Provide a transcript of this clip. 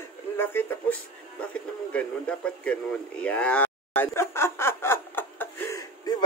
Ang laki. Tapos, bakit naman ganun? Dapat ganun. Ayan. Di ba?